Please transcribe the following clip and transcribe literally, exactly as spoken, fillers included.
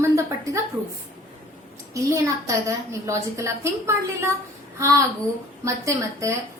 ಸಂಬಂಧಪಟ್ಟಿದ proof. ಇಲ್ಲಿ ಏನಾಗ್ತಾ ಇದೆ? ನೀವು ಲಾಜಿಕಲ್ ಆಗಿ ಥಿಂಕ್ ಮಾಡ್ಲಿಲ್ಲ ಹಾಗೂ ಮತ್ತೆ ಮತ್ತೆ.